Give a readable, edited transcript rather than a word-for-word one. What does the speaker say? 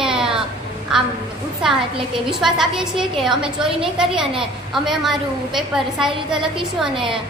આમ ઉત્સાહ એટલે કે વિશ્વાસ આપીએ છીએ કે અમે ચોરી નહીં કરીએ અને અમે અમારું પેપર સારી રીતે લખીશું અને.